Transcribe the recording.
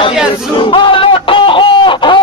Jetzt zu! Alle.